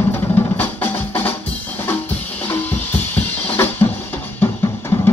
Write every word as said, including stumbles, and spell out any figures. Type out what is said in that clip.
(no speech)